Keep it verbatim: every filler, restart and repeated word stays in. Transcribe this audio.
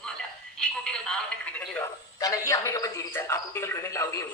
ഒന്നുമല്ല, ഈ കുട്ടികൾ നാളത്തെ ക്രിമിനലുകളാണ്. കാരണം ഈ അമ്മയ്ക്കൊപ്പം ജീവിച്ചാൽ ആ കുട്ടികൾ ക്രിമിനൽ ആവുകയുള്ളൂ.